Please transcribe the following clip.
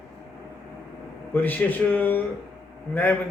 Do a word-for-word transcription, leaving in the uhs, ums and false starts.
परिशेष न्याय म्हणजे.